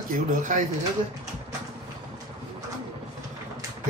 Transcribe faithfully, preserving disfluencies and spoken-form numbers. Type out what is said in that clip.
Chịu được hay thì đó chứ.